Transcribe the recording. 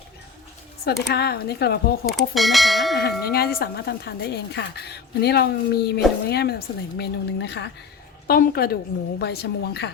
สวัสดีค่ะ วันนี้กลับมาพบโคโค่ฟู้ดนะคะ อาหารง่ายๆที่สามารถทำทานได้เองค่ะ วันนี้เรามีเมนูง่ายๆมานำเสนออีกเมนูหนึ่งนะคะ ต้มกระดูกหมูใบชะมวงค่ะ